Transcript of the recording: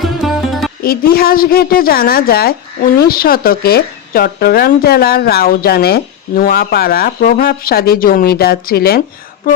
ইতিহাস ঘেঁটে জানা যায়, 19 শতকে চট্টগ্রাম জেলার রাউজানে নোয়াপাড়া প্রভাবশালী জমিদার ছিলেন।